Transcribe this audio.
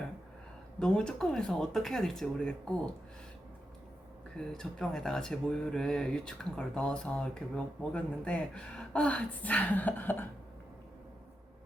너무 조금해서 어떻게 해야 될지 모르겠고 그 젖병에다가 제 모유를 유축한 걸 넣어서 이렇게 먹였는데 아 진짜.